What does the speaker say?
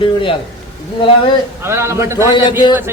முடியாது. உங்களாவே இந்த டொய்லெட்டு.